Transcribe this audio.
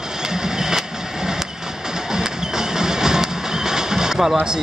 Evaluasi.